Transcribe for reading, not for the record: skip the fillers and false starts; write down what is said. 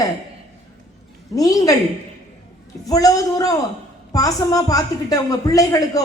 நீங்கள் இவ்வளவு தூரம் பாசமா பார்த்துக்கிட்ட உங்க பிள்ளைகளுக்கு.